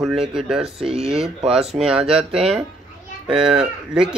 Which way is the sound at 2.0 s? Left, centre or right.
Centre.